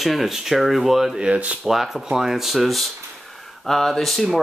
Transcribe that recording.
It's cherrywood, it's black appliances. They seem more